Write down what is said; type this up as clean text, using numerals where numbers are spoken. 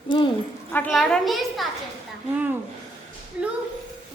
అట్లా ఆడండి. నేను స్టార్ట్ చేస్తా. బ్లూ.